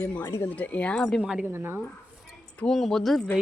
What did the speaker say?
மாடிக்கு வந்துட்டேன். ஏன் அப்படி மாடிக்கு வந்தேன்னா, தூங்கும்போது.